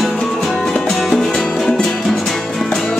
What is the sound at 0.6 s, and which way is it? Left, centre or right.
Music, centre.